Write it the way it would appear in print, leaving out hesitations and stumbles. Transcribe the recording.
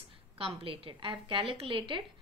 Completed. I have calculated.